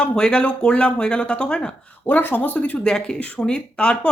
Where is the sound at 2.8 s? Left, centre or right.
Centre.